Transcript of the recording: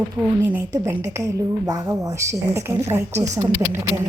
నేనైతే బెండకాయలు బాగా వాష్ చేసి బెండకాయ ఫ్రై కోసం బెండకాయలు.